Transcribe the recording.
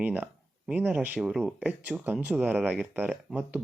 ಮೀನರಾಶಿಯವರು ಹೆಚ್ಚು ಕನಸುಗಾರರಾಗಿರ್ತಾರೆ ಮತ್ತು.